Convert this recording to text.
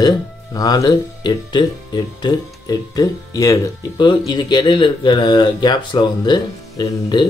4 8 8 8 7. இப்போ இதுக்கு இடையில இருக்கிற கேப்ஸில் வந்து 2.